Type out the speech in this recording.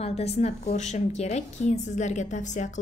Amalda sinab ko'rishim kerak, keyin sizlarga tavsiya.